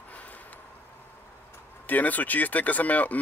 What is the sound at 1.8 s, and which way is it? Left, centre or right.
Speech, left.